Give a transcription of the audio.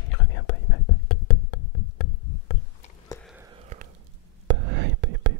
Il revient, bye bye bye bye bye bye bye bye.